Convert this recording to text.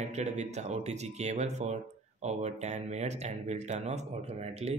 Connected with the OTG cable for over 10 minutes and will turn off automatically.